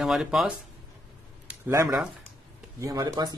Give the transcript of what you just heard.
हमारे पास लैम्बडा, ये हमारे पास।